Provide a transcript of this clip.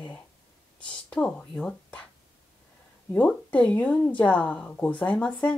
ちと酔った。酔って言うんじゃございません。